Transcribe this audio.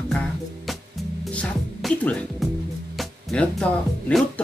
Maka saat itulah neutron